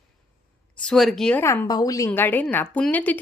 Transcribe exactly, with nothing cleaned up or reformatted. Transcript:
स्वर्गीय रामभाऊ लिंगाडेंना पुण्यतिथी.